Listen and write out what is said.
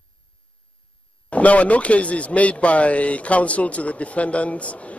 Now, no case is made by counsel to the defendants.